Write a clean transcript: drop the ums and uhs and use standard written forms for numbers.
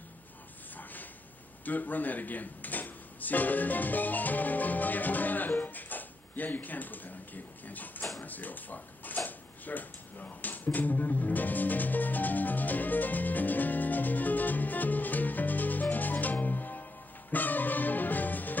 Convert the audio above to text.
Oh, fuck. Do it, run that again. See? Can't put that on. Yeah, you can put that on cable, can't you? When I say, oh, fuck. Sure. No.